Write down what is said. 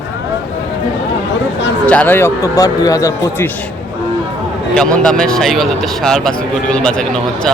4ই October 2025। কেমন দামে শাহিওয়াল জাতের সার বাছুর গরুগুলো বাঁচা কেনা হচ্ছে?